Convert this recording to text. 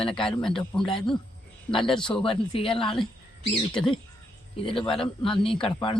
ജീവനക്കാരും എന്റെ ഒപ്പം ഉണ്ടായിരുന്നു. നല്ലൊരു സൗഹാർദ്ദ സ്വീകരണമാണ് ലഭിച്ചത്. ഇതിൽ പരം നന്ദിയും കടപ്പാടും.